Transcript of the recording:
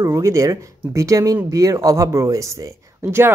রোগীদের vitamin B এর অভাব রয়েছে, যারা।